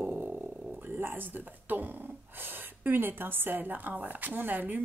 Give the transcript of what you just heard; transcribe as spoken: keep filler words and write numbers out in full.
L'as de bâton, une étincelle, hein, voilà, on allume.